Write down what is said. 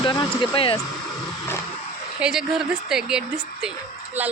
राहते ते पाहिजे. हे जे घर दिसतंय, गेट दिसते लाल.